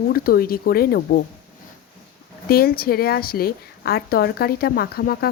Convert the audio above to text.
পুর তৈরি করে নেব। তেল ছেড়ে আসলে আর তরকারিটা মাখা মাখা।